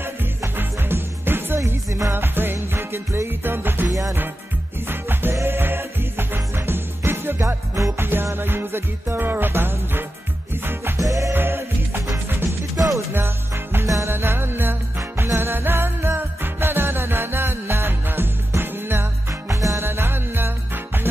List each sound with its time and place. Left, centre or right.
0.6 s music: right
1.9 s music: right
2.1 s music: right
8.0 s music: right
11.0 s music: right
11.3 s music: right
13.1 s music: right
15.0 s music: right
19.5 s music: right
19.8 s music: right